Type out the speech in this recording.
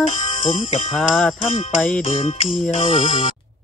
ผมจะพาท่านไปเดินเที่ยว